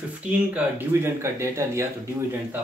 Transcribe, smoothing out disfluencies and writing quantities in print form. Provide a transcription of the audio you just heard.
15 का डिविडेंड का डेटा लिया तो डिविडेंड था।